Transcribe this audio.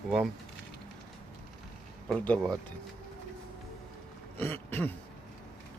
Вам продавати.